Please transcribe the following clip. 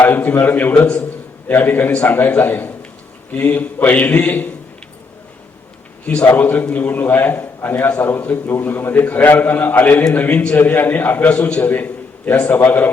आयुक्त मॅडम, एवढंच या ठिकाणी सांगायचं आहे की पहिली ही सार्वत्रिक निवडणूक आहे आणि या सार्वत्रिक निवडणुकीमध्ये खऱ्या अर्थानं आलेले नवीन चेहरे आणि अभ्यासू चेहरे या सभागृहामध्ये.